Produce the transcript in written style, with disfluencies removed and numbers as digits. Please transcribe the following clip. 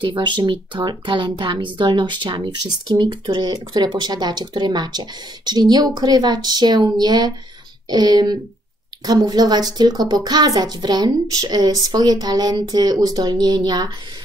Tutaj waszymi talentami, zdolnościami, wszystkimi, które posiadacie, które macie. Czyli nie ukrywać się, nie kamuflować, tylko pokazać wręcz swoje talenty, uzdolnienia.